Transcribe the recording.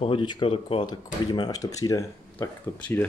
Pohodička taková, tak uvidíme, až to přijde, tak to přijde.